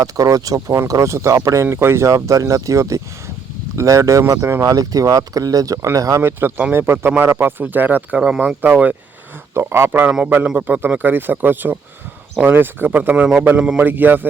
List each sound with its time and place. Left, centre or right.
0.0 s speech: right
6.2 s speech: right
8.2 s speech: centre
9.6 s speech: right